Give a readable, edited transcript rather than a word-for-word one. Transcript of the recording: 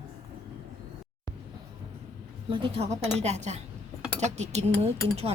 มากินข้าวกับปริดาจ้ะ จักจิกินมือกินช้อน